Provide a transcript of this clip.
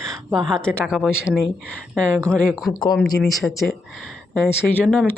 বা হাতে টাকা পয়সা নেই, ঘরে খুব কম জিনিস আছে, সেই জন্য আমি।